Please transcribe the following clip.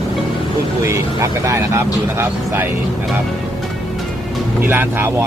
พูดคุยทักกันได้นะครับดูนะครับใส่นะครับ ที่ร้านถาวร